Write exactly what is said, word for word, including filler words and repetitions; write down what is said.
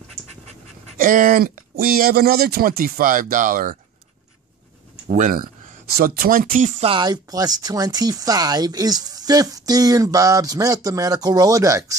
And we have another twenty-five dollar winner. So twenty-five plus twenty-five is fifty in Bob's Mathematical Rolodex.